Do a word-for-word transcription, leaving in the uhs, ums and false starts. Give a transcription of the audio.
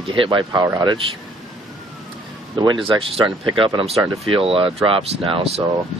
Get hit by power outage. The wind is actually starting to pick up and I'm starting to feel uh, drops now, so.